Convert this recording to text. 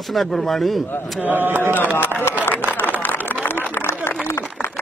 ना गुरबाणी।